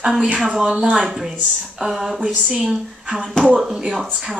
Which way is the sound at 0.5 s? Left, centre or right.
Centre.